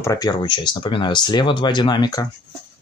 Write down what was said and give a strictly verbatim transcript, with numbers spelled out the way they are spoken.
Про первую часть. Напоминаю, слева два динамика.